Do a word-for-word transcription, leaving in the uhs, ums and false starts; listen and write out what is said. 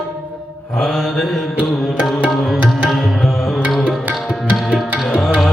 ہر گرو ملاؤ میرے۔